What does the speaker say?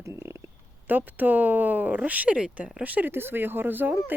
Тобто розширюйте свої горизонти.